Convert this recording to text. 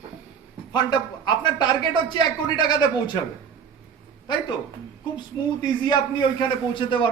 ফান্ডটা আপনার টার্গেট হচ্ছে 1 কোটি টাকাতে পৌঁছাবে, তাই তো? খুব স্মুথ, ইজি, আপনি ওইখানে পৌঁছাতে পারবেন।